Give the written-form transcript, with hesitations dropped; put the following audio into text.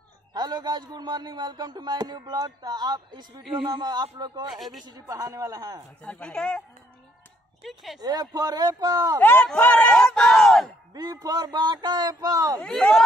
Hello guys, good morning, welcome to my new blog. तो आप इस वीडियो में हम आप लोग को ABCD पढ़ाने वाले हैं। ठीक है। A for apple, A for apple, B for Banka apple,